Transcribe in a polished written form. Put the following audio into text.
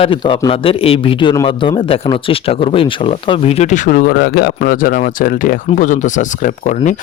আপনাদের এই ভিডিওর মাধ্যমে দেখানোর চেষ্টা করবো ইনশাল্লাহ। তবে ভিডিওটি শুরু করার আগে আপনারা যারা আমার চ্যানেলটি এখন পর্যন্ত সাবস্ক্রাইব করেনি,